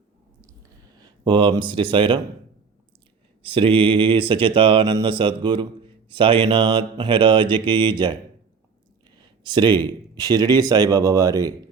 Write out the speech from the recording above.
ఓం Shri Sairam. Shri Sachchidananda Sadhguru Sainath Maharaj key జై. శ్రీ షిరిడి సాయిబాబా వారి.